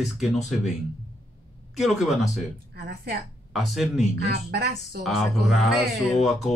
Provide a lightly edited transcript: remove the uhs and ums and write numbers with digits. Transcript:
Que no se ven, ¿qué es lo que van a hacer? A darse Hacer niños. Abrazos, Abrazo, a